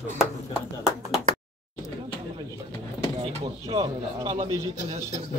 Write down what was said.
شوف ان شاء الله ما يجيك من هادشي.